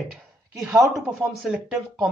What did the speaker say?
कि how to perform selective.